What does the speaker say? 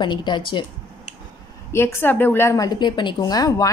பண்ணிக்கிட்டாச்சு. X அப்படியே உள்ளார multiply பண்ணிக்கோங்க.